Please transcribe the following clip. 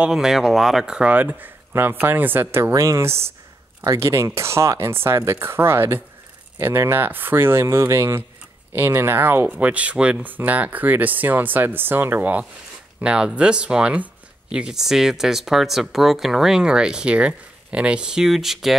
All of them, they have a lot of crud. What I'm finding is that the rings are getting caught inside the crud and they're not freely moving in and out, which would not create a seal inside the cylinder wall. Now this one, you can see there's parts of broken ring right here and a huge gap.